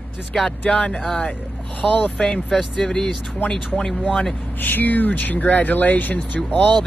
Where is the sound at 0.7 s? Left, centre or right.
Left.